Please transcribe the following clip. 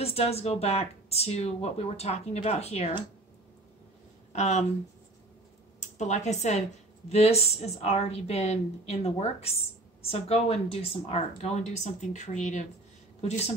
This does go back to what we were talking about here. But like I said, this has already been in the works. So go and do some art. Go and do something creative. Go do some.